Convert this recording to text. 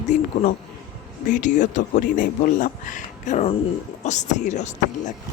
দিন কোনো ভিডিও তো করি নাই বললাম, কারণ অস্থির অস্থির লাগতো।